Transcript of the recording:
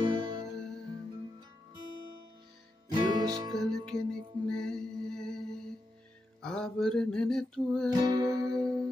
Use කළ කෙනෙක් නෑ ආභරණ නැතුව.